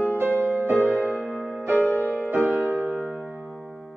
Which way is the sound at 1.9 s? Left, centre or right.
Right.